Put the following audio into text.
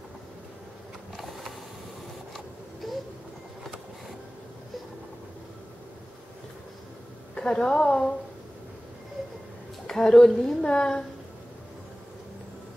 Carol. Carolina.